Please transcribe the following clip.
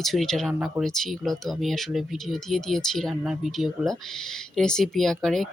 খিচুড়িটা রান্না করেছি। এগুলো তো আমি আসলে ভিডিও দিয়ে দিয়েছি, রান্নার ভিডিওগুলো রেসিপি আকারে।